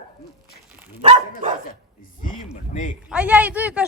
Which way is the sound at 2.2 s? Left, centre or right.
Left.